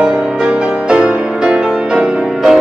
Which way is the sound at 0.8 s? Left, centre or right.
Centre.